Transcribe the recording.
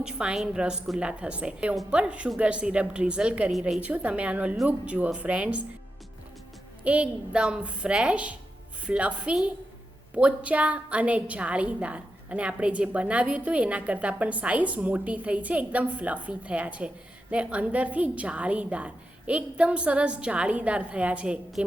Fine rasgulla થશે. ઉપર sugar syrup drizzle કરી રહી છું. તમે આનો લુક જુઓ ફ્રેન્ડ્સ, એકદમ ફ્રેશ, ફ્લફી, પોચા અને જાળીદાર. અને આપણે જે બનાવ્યું હતું એના કરતાં પણ સાઇઝ મોટી થઈ છે, એકદમ ફ્લફી થયા છે ને અંદરથી જાળીદાર, એકદમ સરસ જાળીદાર થયા છે કે.